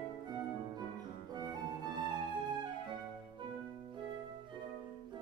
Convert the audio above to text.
(no speech)